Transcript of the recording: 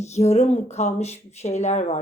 Yarım kalmış şeyler var.